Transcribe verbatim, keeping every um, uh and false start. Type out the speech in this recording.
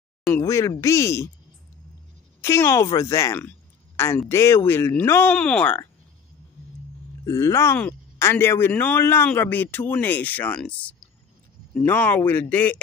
Will be king over them, and they will no more long, and there will no longer be two nations, nor will they.